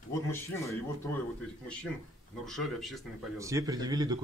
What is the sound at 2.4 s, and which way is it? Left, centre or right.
A man's voice, centre.